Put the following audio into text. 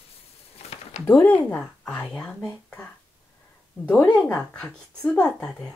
どれがあやめか、どれがかきつばたで。